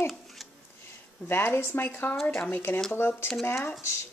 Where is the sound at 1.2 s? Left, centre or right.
Left.